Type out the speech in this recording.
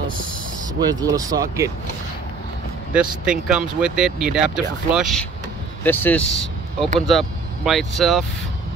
Where's the little socket? This thing comes with it, the adapter for flush. This is opens up by itself.